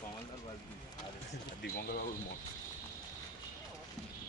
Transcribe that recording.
কমলদার বাসবি আর দীপঙ্কর বাবুর মঠ।